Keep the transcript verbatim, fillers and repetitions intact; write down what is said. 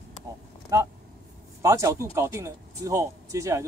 哦，那把角度搞定了之后，接下来就。